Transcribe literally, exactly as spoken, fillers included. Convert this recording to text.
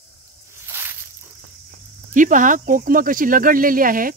ही पहा कोकमं कशी लगडलेली आहे.